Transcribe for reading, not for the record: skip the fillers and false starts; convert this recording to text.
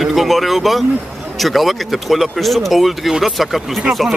მდგომარეობა. ჩვენ გავაკეთებთ ყველაფერს, რომ ყოველდღიურად საქართველოს მოსახლეობა.